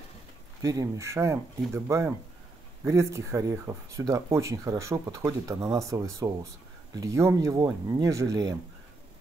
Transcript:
Перемешаем и добавим грецких орехов. Сюда очень хорошо подходит ананасовый соус. Льем его, не жалеем.